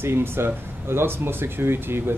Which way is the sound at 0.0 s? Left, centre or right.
Right.